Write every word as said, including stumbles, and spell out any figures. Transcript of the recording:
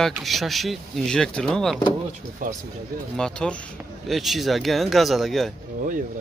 Шаши инжектор бар. Мотор э чиз ага, газ ага.